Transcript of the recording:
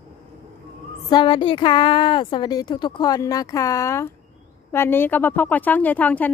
สวัสดีค่ะ สวัสดีทุกๆคนนะคะ วันนี้ก็มาพบกับช่องยายทอง